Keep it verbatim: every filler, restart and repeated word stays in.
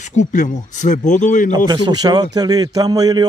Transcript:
Skupljamo sve bodove i na A osnovu toga preslušavate li tamo ili